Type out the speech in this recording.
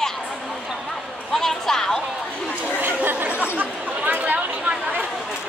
ว่าไงน้องสาว มาแล้วมาแล้ว